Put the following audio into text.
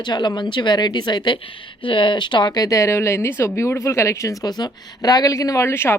చాలా మంచి వెరైటీస్ అయితే స్టాక్ అయితే అరైవల్ అయింది. So beautiful collections కోసం రాగలిగిన వాళ్ళు షాప్.